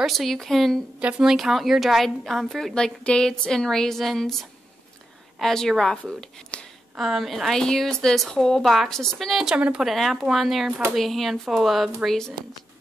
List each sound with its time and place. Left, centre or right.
0.0 s speech: centre
0.9 s a woman's voice: right
1.2 s speech: centre
2.3 s a woman's voice: centre
2.7 s a woman's voice: centre
5.4 s a woman's voice: centre
7.0 s a woman's voice: centre
9.3 s a woman's voice: centre
9.6 s speech: centre
9.8 s speech: centre
12.1 s a woman's voice: centre